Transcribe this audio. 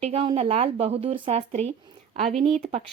ఉన్న లాల్ బహదూర్ శాస్త్రి అవినీతి.